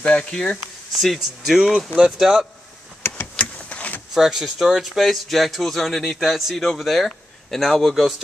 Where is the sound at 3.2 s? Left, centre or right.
Left.